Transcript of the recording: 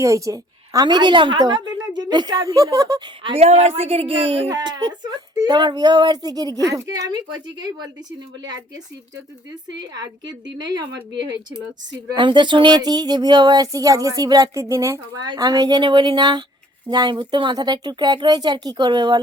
হয়েছে, আমি দিলাম তো। ভালো দিনে জিনিসটা দিল। বিবাহ বার্ষিকীর gift। হ্যাঁ, সত্যি। তোমার বিবাহ বার্ষিকীর গিফট। আজকে আমি কচিকেই বলতেছি না, বলি আজকে শিব চতুর্দশী, আজকের দিনেই আমার বিয়ে হয়েছিল শিবরাত্রি। আমি তো শুনেছি যে বিবাহ বার্ষিকী আজকে শিবরাত্রির দিনে। সবাই আমি ওই জন্য বলি না, জামাইবুর তো মাথাটা একটু ক্র্যাক রয়েছে, আর কি করবে বল।